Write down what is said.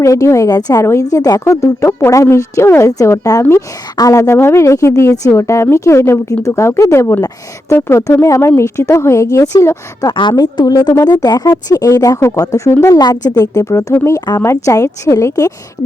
Ready হয়ে গেছে। আর ওই যে দেখো দুটো পোড়া মিষ্টিও রয়েছে, ওটা আমি আলাদাভাবে রেখে দিয়েছি, ওটা আমি খেয়ে নেবো, কিন্তু কাউকে দেবো না। তো প্রথমে আমার মিষ্টি তো হয়ে গিয়েছিল, তো আমি তুলে তোমাদের দেখাচ্ছি। এই দেখো কত সুন্দর লাগছে দেখতে। প্রথমেই আমার জায়ের ছেলেকে।